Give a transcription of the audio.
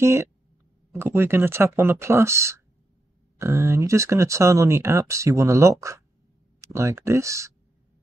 Here we're going to tap on the plus, and you're just going to turn on the apps you want to lock, like this.